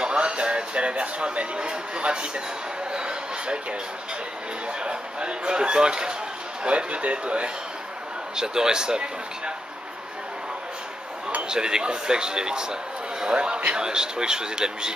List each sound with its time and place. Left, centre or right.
0.0 s speech: right
2.9 s a sound: right
4.7 s speech: right
8.4 s speech: centre
11.4 s speech: centre